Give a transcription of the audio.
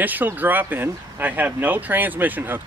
Initial drop in, I have no transmission hooked